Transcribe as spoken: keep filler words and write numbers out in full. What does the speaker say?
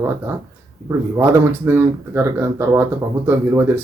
తర్వాత ఇప్పుడు వివాదం వచ్చిన తర్వాత ప్రభుత్వం విలువ తెలిసి.